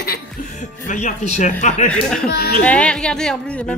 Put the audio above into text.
Fire tricheur. Eh, regardez, en plus, il y a même